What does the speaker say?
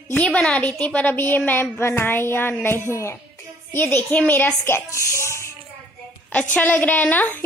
ये बना रही थी, पर अभी ये मैं बनाया नहीं है। ये देखिए मेरा स्केच अच्छा लग रहा है ना।